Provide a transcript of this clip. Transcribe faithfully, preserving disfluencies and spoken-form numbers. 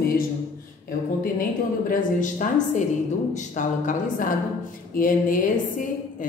Mesmo. É o continente onde o Brasil está inserido, está localizado, e é nesse, é,